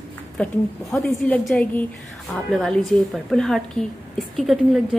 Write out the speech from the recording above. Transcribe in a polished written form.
Cutting बहुत easy लग जाएगी। आप लगा लीजिए पर्पल हार्ट की, इसकी कटिंग लग जाएगी।